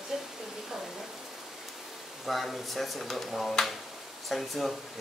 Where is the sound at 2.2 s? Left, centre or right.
Centre.